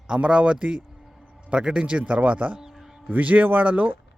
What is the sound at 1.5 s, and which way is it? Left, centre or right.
Speech, right.